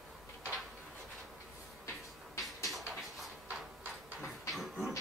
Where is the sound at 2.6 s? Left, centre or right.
Centre.